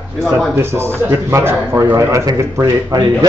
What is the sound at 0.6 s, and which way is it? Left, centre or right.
A man's voice, right.